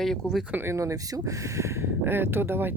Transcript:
Яку виконую, але не всю. То давайте.